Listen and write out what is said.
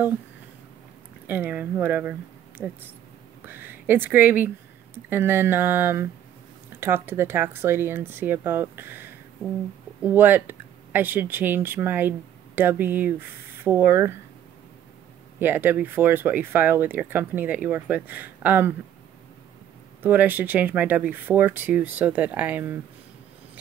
Anyway, whatever. It's gravy. And then talk to the tax lady and see about what I should change my W-4. Yeah, W-4 is what you file with your company that you work with. What I should change my W-4 to so that I'm